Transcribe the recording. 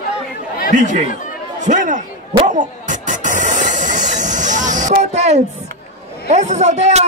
DJ, suena, ¿cómo? Hotels. Estos aldeas.